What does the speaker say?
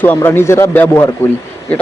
আমরা নিজেরা ব্যবহার করি। এটা।